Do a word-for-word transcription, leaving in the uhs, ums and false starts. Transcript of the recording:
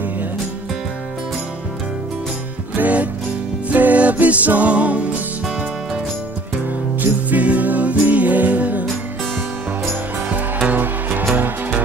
Let there be songs to fill the air.